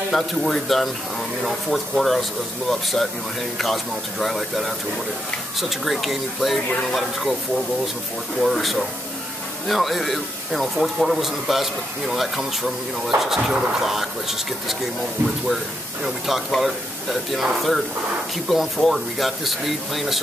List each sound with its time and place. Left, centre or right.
0.1 s speech: centre
8.4 s speech: centre
15.2 s speech: centre